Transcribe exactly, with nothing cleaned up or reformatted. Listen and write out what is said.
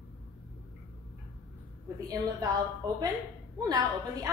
With the inlet valve open, we'll now open the